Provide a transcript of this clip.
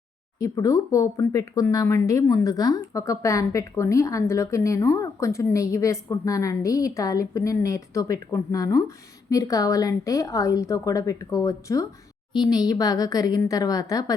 ఇప్పుడు పోపును పెట్టుకుందామండి. ముందుగా ఒక ప్యాన్ పెట్టుకొని అందులోకి నేను కొంచెం నెయ్యి వేసుకుంటున్నానండి. ఈ తాలింపు నేను నేతితో పెట్టుకుంటున్నాను. మీరు కావాలంటే ఆయిల్తో కూడా పెట్టుకోవచ్చు. ఈ నెయ్యి బాగా కరిగిన తర్వాత